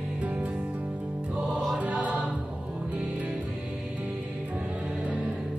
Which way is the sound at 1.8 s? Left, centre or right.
Right.